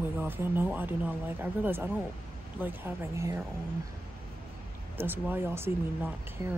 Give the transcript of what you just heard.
Wig off. Y'all know I do not like, I realize I don't like having hair on. That's why y'all see me not caring.